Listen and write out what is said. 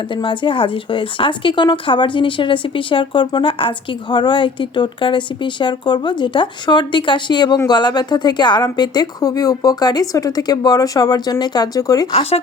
আপনাদের মাঝে হাজির হয়েছি। আজকে কোনো খাবার জিনিসের রেসিপি শেয়ার করব না, আজকে ঘরোয়া একটি টোটকা রেসিপি শেয়ার করব, যেটা সর্দি, কাশি এবং গলা ব্যথা থেকে আরাম পেতে খুবই উপকারী, ছোট থেকে বড় সবার জন্য কার্যকরী। আশা